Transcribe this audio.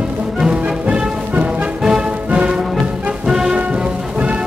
(no speech)